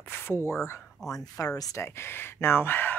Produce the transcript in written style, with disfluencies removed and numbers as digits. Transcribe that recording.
4 on Thursday. Now,